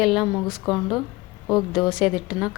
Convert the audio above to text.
ಎಲ್ಲ ಮುಗಿಸ್ಕೊಂಡು ಹೋಗಿ ದೋಸೆದು ಹಿಟ್ಟನ್ನ.